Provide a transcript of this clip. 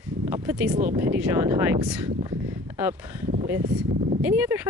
I'll put these little Pettijohn hikes up with any other